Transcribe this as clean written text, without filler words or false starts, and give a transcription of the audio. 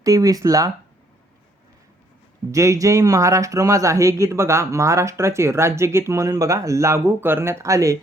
23ला जय जय महाराष्ट्र माझा हे गीत बघा महाराष्ट्राचे राज्यगीत म्हणून बघा लागू करण्यात आले.